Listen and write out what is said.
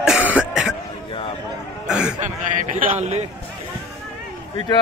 ଆଜ୍ଞା, ଆପଣ ଇଟା ଆନଲି। ଇଟା।